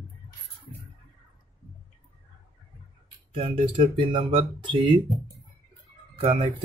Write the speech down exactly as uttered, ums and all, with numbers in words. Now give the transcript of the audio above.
Transistor pin number three connect.